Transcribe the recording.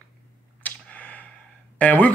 And we're